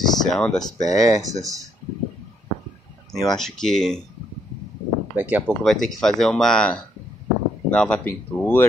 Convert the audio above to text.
Das peças. Eu acho que daqui a pouco vai ter que fazer uma nova pintura.